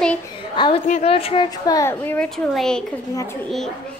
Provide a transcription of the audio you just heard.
I was gonna go to church, but we were too late because we had to eat.